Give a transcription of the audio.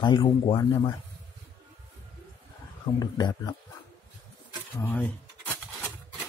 Tay run của anh em ơi, không được đẹp lắm. Rồi.